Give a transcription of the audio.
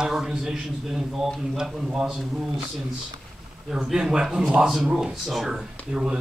My organization's been involved in wetland laws and rules since there have been wetland laws and rules. So Sure. There was.